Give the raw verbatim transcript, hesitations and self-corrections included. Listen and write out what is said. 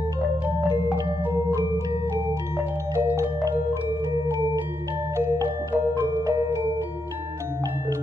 (no speech)